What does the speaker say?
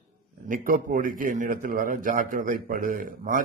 நிக்கோப்போலிக்கு என்னிடத்தில் வர ஜாக்கிரதைப்படு.